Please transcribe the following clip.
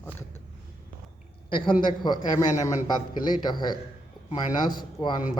অর্থাৎ এখন দেখো, M N M N বাদ গেলে এটা হয় মাইনাস ওয়ান।